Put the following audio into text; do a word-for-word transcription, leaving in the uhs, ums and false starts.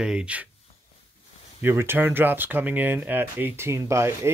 Page. Your return drops coming in at eighteen by eight.